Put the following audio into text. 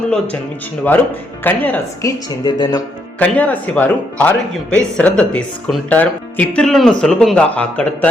జన్మించిన వారు కన్యారాశికి చెందేదనం. కన్యారాశి వారు ఆరోగ్యంపై శ్రద్ధ తీసుకుంటారు. ఇతరులను సులభంగా ఆకడతారు.